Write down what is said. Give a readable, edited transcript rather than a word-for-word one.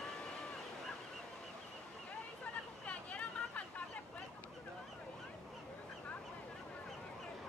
¿Qué hizo la cumpleañera? Vamos a cantarle pues.